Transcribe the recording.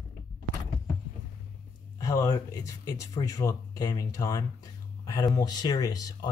Hello, it's Fridge Vlog Gaming time. I had a more serious